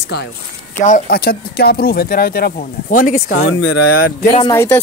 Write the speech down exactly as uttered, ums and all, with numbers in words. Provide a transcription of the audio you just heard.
किसका है? क्या अच्छा क्या प्रूफ है तेरा? तेरा फोन है? फोन किसका है? फोन मेरा यार। तेरा नहीं तो।